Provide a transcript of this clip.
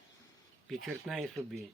Підчеркне і собі.